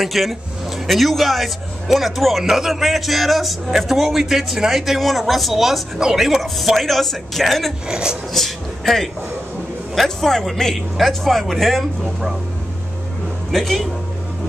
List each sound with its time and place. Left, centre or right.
0.0 s a man's voice: centre
7.9 s speech: centre
8.3 s a man's voice: centre
13.5 s a man's voice: centre